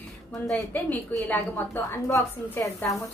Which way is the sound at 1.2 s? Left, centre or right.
Left.